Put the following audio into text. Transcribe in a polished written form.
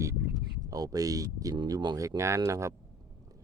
เอาไปกินอยู่หม่องเฮ็ดงานนะครับ